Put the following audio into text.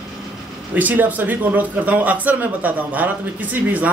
तो इसीलिए आप सभी को अनुरोध करता हूँ, अक्सर मैं बताता हूँ, भारत में किसी भी।